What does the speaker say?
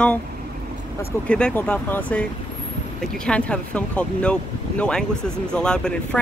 Non, parce qu'au Québec, on parle français. Like, you can't have a film called No Anglicisms Allowed, but in